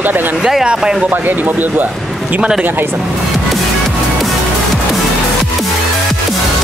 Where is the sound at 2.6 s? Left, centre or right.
Right.